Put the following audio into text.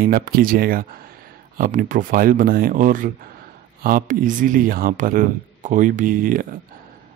Up कीजिएगा, अपनी profile बनाएं और आप इजीली यहाँ पर कोई भी।